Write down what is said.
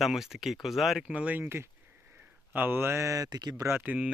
Там ось такий козарик маленький, але такі брати не.